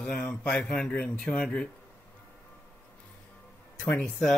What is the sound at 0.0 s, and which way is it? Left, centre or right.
Speech, centre.